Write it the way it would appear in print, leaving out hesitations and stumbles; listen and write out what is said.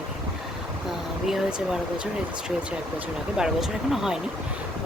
বিয়ে হয়েছে 12 বছর, রেজিস্ট্রি হয়েছে 1 বছর আগে। 12 বছর এখনও হয়নি।